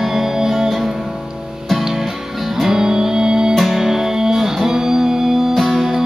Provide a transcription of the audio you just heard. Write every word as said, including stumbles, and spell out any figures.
(no speech)